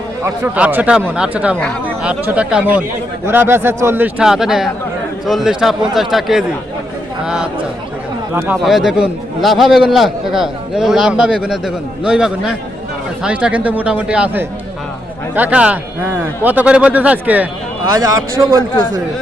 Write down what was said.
800 টাকা মন, 800 টাকা মন, 800 টাকা মন। ওরা বেচে 40 টাকা, তাই না? 40 টাকা 50 টাকা কেজি। আচ্ছা, ঠিক আছে। এই দেখুন লাফা বেগুন না কাকা, এটা লম্বা বেগুন, এই দেখুন লই বেগুন না, সাইজটা কিন্তু মোটামুটি আছে। কাকা, হ্যাঁ। কত করে বলতেছে আজকে? আজ 800 বলতেছে।